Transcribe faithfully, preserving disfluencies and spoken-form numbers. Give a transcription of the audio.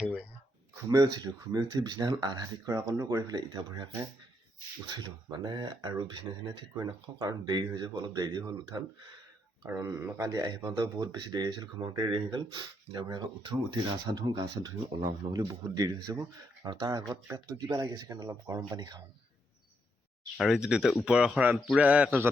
ঘুমাই উঠিলোঁ। ঘুমাই উঠি বিচনাখন আধা ঠিক কৰা কৰিলোঁ, কৰি পেলাই এতিয়া বঢ়িয়াকৈ উঠিলোঁ। মানে আৰু বিচনা চিচনা ঠিক কৰি নাখাওঁ, কাৰণ দেৰি হৈ যাব। অলপ দেৰি হ'ল উঠান, কাৰণ কালি আহি পাওঁতে বহুত বেছি দেৰি হৈছিল, ঘুমাওঁতে দেৰি হৈ গ'ল। এতিয়া বঢ়িয়াকৈ উঠোঁ, উঠি গা চা ধুওঁ, গা চা ধুই ওলাওঁ, নহ'লে বহুত দেৰি হৈ যাব। আৰু তাৰ আগত পেটটো কিবা লাগি আছে কাৰণে অলপ গৰম পানী খাওঁ। আৰু এইটো দেউতা ওপৰৰ খৰাত পূৰা।